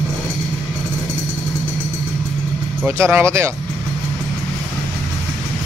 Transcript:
Bocor knalpotnya ya?